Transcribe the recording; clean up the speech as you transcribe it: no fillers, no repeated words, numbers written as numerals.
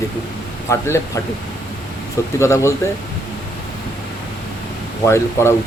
দেখুক, ফাটলে ফাটুক। সত্যি কথা বলতে ভয় করা উচিত।